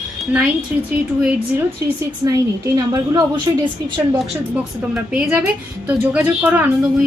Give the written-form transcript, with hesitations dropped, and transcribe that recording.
9332803698। এই নাম্বারগুলো অবশ্যই ডেসক্রিপশন বক্সে তোমরা পেয়ে যাবে। তো যোগাযোগ করো আনন্দময়ী।